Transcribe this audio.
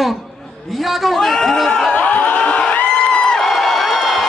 Ягон эътироз.